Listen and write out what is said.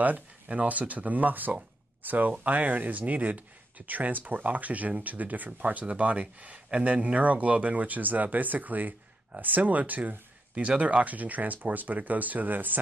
Blood and also to the muscle. So iron is needed to transport oxygen to the different parts of the body. And then neuroglobin, which is basically similar to these other oxygen transports, but it goes to the